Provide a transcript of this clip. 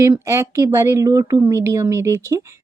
একেবারে low to মিডিয়ামে রেখে।